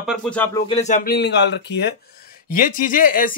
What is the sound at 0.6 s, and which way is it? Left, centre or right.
Speech, left.